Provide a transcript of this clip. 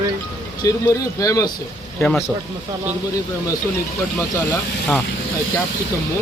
Churmuri famous. Famous. Churmuri famous, nippattu masala, capsicum.